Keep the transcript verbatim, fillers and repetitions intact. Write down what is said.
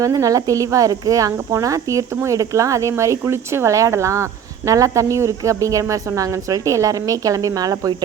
வந்து நல்லா தெளிவாக இருக்குது. அங்கே போனால் தீர்த்தமும் எடுக்கலாம், அதே மாதிரி குளித்து விளையாடலாம், நல்லா தண்ணியும் இருக்குது அப்படிங்கிற மாதிரி சொன்னாங்கன்னு சொல்லிட்டு எல்லாருமே கிளம்பி மேலே போயிட்டு.